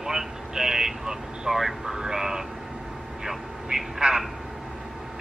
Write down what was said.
Wanted to say, look, I'm sorry for, we've kind of